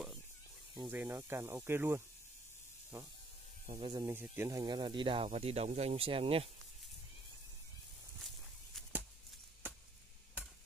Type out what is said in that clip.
Dê nó càn ok luôn. Đó. Và bây giờ mình sẽ tiến hành là đi đào và đi đóng cho anh xem nhé.